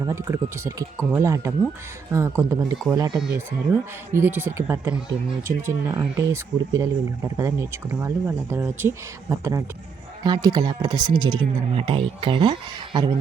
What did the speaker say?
తర్వాత ఇక్కడికి వచ్చేసరికి కోలాటము, కొంతమంది కోలాటం చేశారు. ఇది వచ్చేసరికి భరతనాట్యము. చిన్న చిన్న అంటే స్కూల్ పిల్లలు వెళ్ళి ఉంటారు కదా నేర్చుకున్న వాళ్ళు, వాళ్ళందరూ వచ్చి భరతనాట్యం నాట్యకళా ప్రదర్శన జరిగిందనమాట ఇక్కడ అరవింద.